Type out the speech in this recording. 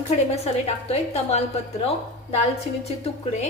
खडे मसाले टाकतोय, तमालपत्र, दालचिनीचे तुकडे.